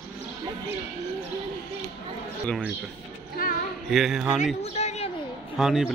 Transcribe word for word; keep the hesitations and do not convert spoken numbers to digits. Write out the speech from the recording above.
वहीं पे। ये है हानी हानी।